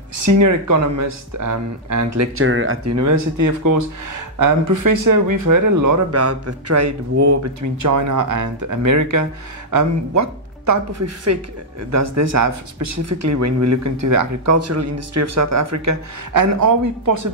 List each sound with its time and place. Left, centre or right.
0.2 s speech: right